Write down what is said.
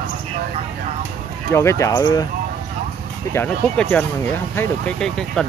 Do cái chợ nó khuất ở trên mà Nghĩa không thấy được cái tên.